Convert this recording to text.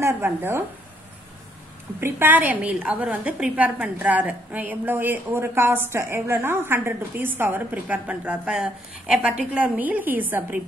வந்து prepare a meal, அவர் வந்து prepare பண்றாரு. எவ்வளோ ஒரு காஸ்ட் எவ்வளோனா 100 ருபீஸ்க்கு அவர் ப்ரிப்பேர் பண்றாரு. A particular meal he is.